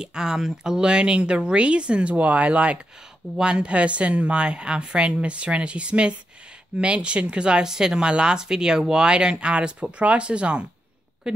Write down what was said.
Learning the reasons why, like one person, my friend Miss Serenity Smith, mentioned, because I said in my last video, why don't artists put prices on?